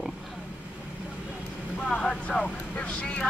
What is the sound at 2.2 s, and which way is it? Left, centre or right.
Speech, left.